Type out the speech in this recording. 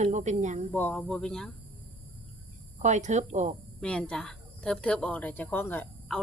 มันบ่เป็นหยัง บ่เป็นหยัง คอยเทิบออก แม่นจ้ะเทิบเทิบออกได้เจ้าของก็เอา